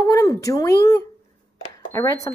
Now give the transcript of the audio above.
What I'm doing? I read something.